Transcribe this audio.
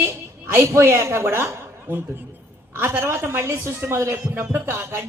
అయిపోయాక కూడా ఉంటుంది. ఆ తర్వాత మళ్ళీ సృష్టి మొదలైనప్పుడు.